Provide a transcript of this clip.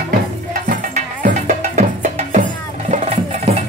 (no speech)